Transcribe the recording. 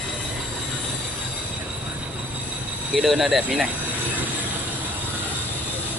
Cái đơn nó đẹp như này.